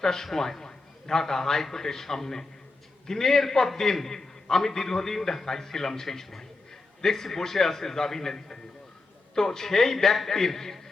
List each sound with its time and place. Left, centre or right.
0.0 s a man's voice: centre